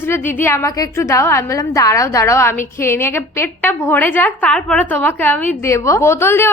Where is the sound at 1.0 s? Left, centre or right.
Left.